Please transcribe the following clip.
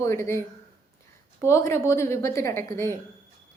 போயிடுதே, போகிற போது விபத்து நடக்குதே.